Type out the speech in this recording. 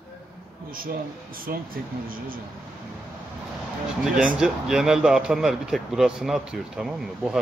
Bu şu an son teknoloji hocam. Şimdi genelde atanlar bir tek burasını atıyor, tamam mı? Bu.